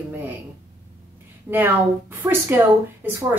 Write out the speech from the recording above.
Ming. Now, Frisco, as far as